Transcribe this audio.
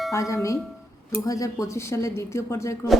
আজ আমি 2025 সালের দ্বিতীয় পর্যায়ক্রমিক।